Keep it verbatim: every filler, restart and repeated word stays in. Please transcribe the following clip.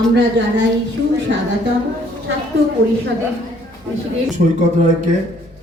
আমরা জানাই সুস্বাগতম ছাত্র পরিষদের প্রেসিডেন্ট সৈকত রায়কে।